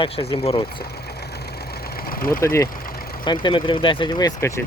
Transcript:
Легше з ним боротися. Ну тоді сантиметрів 10 вискочить.